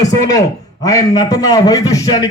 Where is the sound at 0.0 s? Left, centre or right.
Centre.